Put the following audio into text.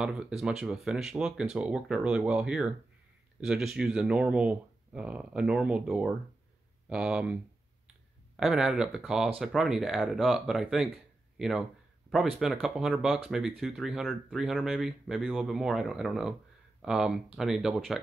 Not as much of a finished look, and so it worked out really well here is I just used a normal door. I haven't added up the cost. I probably need to add it up, but I think, you know, probably spent a couple hundred bucks, maybe 200, 300, 300 maybe a little bit more. I don't know. I need to double check.